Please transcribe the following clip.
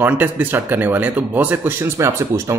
Contest भी start करने वाले हैं। तो बहुत से क्वेश्चंस मैं आपसे पूछता हूँ।